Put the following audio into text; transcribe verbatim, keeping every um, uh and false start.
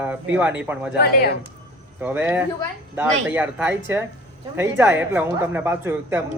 પીવાની પણ મજા આવે એમ. તો હવે દાળ તૈયાર થાય છે, થઈ જાય એટલે હું તમને પાછું એકદમ.